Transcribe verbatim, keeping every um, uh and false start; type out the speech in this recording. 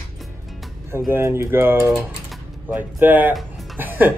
And then you go like that.